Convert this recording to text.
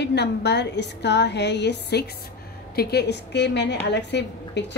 Number इसका है ये 6, ठीक है। इसके मैंने अलग से पिक्चर।